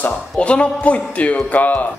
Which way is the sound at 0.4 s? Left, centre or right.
Left.